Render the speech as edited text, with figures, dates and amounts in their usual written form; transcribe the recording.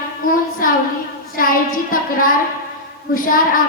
ऊन सावली, शाळेची तक्रार, हुशार.